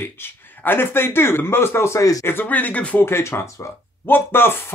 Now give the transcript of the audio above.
And if they do, the most they'll say is, it's a really good 4K transfer. What the f?